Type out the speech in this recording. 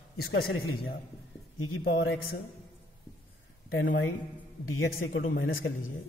इसको ऐसे लिख लीजिए आप, e की power x tan y dx equal to minus कर लीजिए।